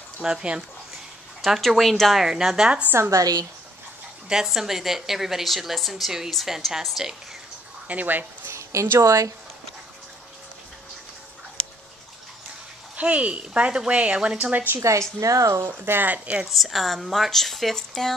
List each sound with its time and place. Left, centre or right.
0.2 s speech: centre
1.4 s a woman's voice: centre
2.1 s speech: centre
3.0 s speech: right
4.5 s a woman's voice: centre
7.9 s speech: right
8.5 s a sound: right
9.0 s speech: right
12.9 s speech: right
14.5 s speech: right
14.8 s speech: right
15.6 s speech: right
16.4 s a woman's voice: centre